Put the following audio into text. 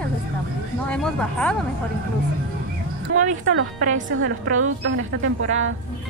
Estamos, ¿no? Hemos bajado mejor incluso. ¿Cómo ha visto los precios de los productos en esta temporada?